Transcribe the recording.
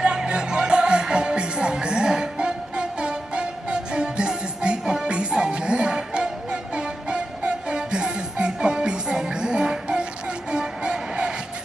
The puppy song. This is the puppy song. This is the puppy song.